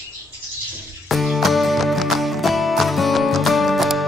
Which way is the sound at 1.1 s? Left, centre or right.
Centre.